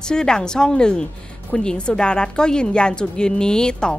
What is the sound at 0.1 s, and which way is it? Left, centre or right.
A woman's voice, centre.